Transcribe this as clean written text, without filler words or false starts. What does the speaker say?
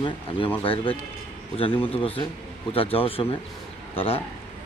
আমি আমার বাইরের বাইক পূজা নিমন্ত্রণ করছে, পূজা যাওয়ার সময় তারা।